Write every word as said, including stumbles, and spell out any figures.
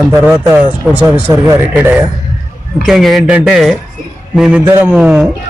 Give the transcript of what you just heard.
దాని తర్వాత స్పోర్ట్స్ ఆఫీసర్గా రిటైర్డ్ అయ్యా. ముఖ్యంగా ఏంటంటే మేమిద్దరము.